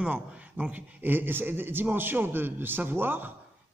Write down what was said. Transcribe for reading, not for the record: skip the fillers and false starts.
Donc, et cette dimension de savoir.